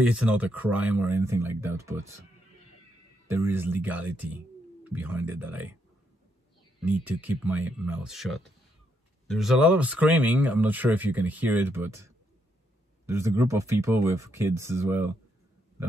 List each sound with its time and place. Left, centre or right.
0.0 s speech: centre
3.3 s speech: centre
6.8 s speech: centre